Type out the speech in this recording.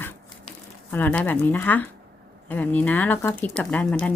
พอเราได้แบบนี้นะคะ ได้แบบนี้นะ แล้วก็พลิกกลับด้านมาด้าน